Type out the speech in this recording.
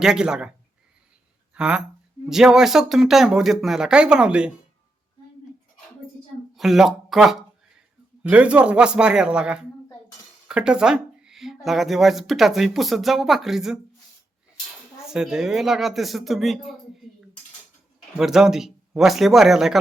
घ्या की लागा. हा, जेवायचं तुम्ही टाइम भाऊ देत नाही ला. काय बनवले? लक्का लय जोर वास भारी आला लागा. खटच हा लागा. ते वायचं पिठाचं ही पुसत जावं भाकरीचं सदैव लागा तसं तुम्ही. बरं जाऊ दे, वासले भारी आलाय का.